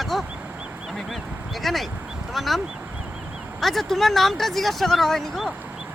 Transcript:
কাকু? আমি এখানে। এখানেই। তোমার নাম? আচ্ছা, তোমার নামটা জিজ্ঞাসা করা হয়নি গো।